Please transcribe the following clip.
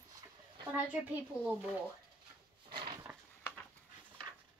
100 people or more.